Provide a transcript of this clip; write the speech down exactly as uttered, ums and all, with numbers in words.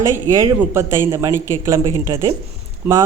ஏழு முப்பத்தைந்து மணிக்கு கிளம்புகின்றது. மா.